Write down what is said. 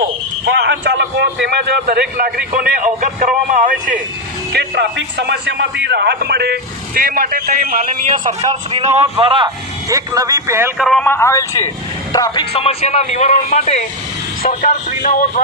વાહન ચાલકો તેમજ દરેક નાગરિકોને અવગત કરવામાં આવે છે કે ટ્રાફિક સમસ્યામાંથી રાહત મળે તે માટે થઈ માનનીય સરકારશ્રીનાઓ દ્વારા એક નવી પહેલ કરવામાં આવેલ છે. ટ્રાફિક સમસ્યાના નિવારણ માટે સરકારશ્રીનાઓ દ્વારા.